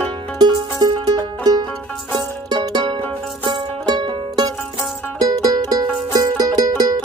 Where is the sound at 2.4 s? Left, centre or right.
Right.